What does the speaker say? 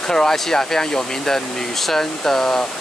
克罗埃西亚非常有名的女生的。